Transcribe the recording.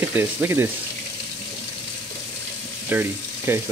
Look at this, look at this. Dirty.